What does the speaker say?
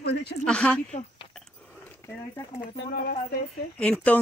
Pues de hecho es muy Ajá. chiquito. Pero ahorita como no abastece. Entonces.